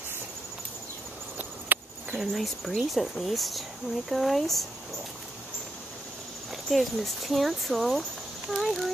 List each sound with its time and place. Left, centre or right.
1.7 s cricket: right
2.1 s speech: centre
6.5 s speech: centre